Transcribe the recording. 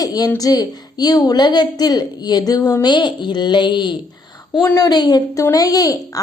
என்று இவ்வுலகத்தில் எதுவுமே இல்லை. உன்னுடைய துணையை.